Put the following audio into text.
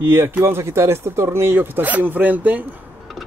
Y aquí vamos a quitar este tornillo que está aquí enfrente.